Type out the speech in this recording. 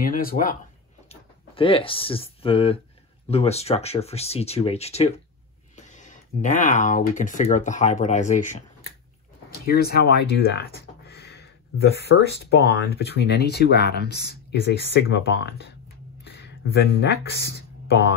As well. This is the Lewis structure for C2H2. Now we can figure out the hybridization. Here's how I do that. The first bond between any two atoms is a sigma bond. The next bond